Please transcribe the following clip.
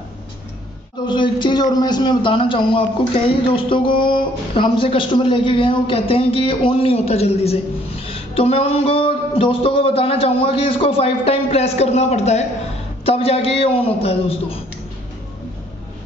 दोस्तों एक चीज़ और मैं इसमें बताना चाहूँगा आपको, कई दोस्तों को हमसे कस्टमर लेके गए हैं, वो कहते हैं कि ये ऑन नहीं होता जल्दी से। तो मैं उनको दोस्तों को बताना चाहूँगा कि इसको 5 टाइम प्रेस करना पड़ता है तब जाके ये ऑन होता है दोस्तों।